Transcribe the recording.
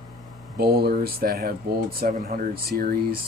Bowlers that have bowled 700 series.